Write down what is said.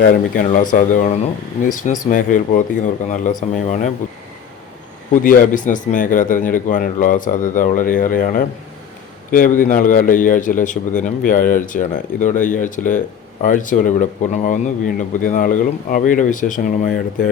ആരംഭിക്കാനുള്ള സാധ്യത കാണുന്നു. ബിസിനസ് മേഖലയിൽ പ്രവർത്തിക്കുന്നവർക്ക് നല്ല സമയമാണ്. പുതിയ ബിസിനസ് മേഖല തിരഞ്ഞെടുക്കുവാനുള്ള സാധ്യത വളരെയേറെയാണ്. രേവതി നാളുകാരുടെ ഈ ആഴ്ചയിലെ ശുഭദിനം വ്യാഴാഴ്ചയാണ്. ഇതോടെ ഈ ആഴ്ചയിലെ ആഴ്ചഫലം ഇവിടെ പൂർണ്ണമാകുന്നു. വീണ്ടും പുതിയ നാളുകളും അവയുടെ വിശേഷങ്ങളുമായി അടുത്ത.